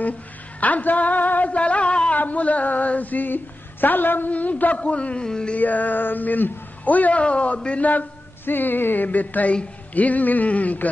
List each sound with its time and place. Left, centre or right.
0.6 s a sound: left
3.8 s speech: left; by 5.6 s centre
5.6 s speech: left